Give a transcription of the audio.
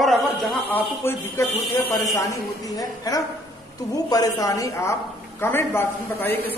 और अगर जहां आपको कोई दिक्कत होती है, परेशानी होती है, है ना, तो वो परेशानी आप कमेंट बॉक्स में बताइए कि।